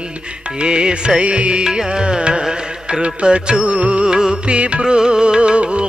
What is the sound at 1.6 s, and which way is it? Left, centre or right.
Music, right.